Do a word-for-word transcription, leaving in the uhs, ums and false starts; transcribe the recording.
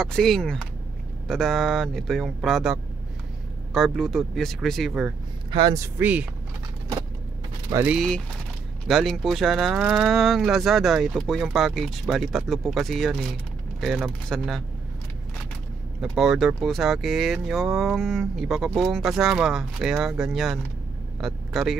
Unboxing. Tadaan! Ito yung product. Car Bluetooth music receiver. Hands free. Bali, galing po siya ng Lazada. Ito po yung package. Bali, tatlo po kasi yan eh. Kaya nabuksan na. Nagpa-order po sa akin yung iba ko pong kasama. Kaya ganyan. At kari